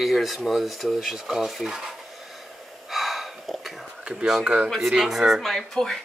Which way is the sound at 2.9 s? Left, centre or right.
Centre.